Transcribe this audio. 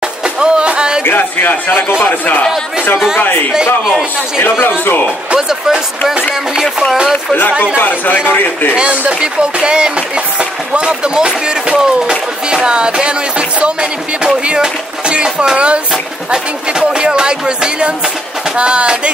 Gracias a la comparsa Sapucay. Vamos, el aplauso. Was the first Grand Slam here for us, first La comparsa de Corrientes. And the people came. It's one of the most beautiful venues with so many people here cheering for us. I think people here like Brazilians. They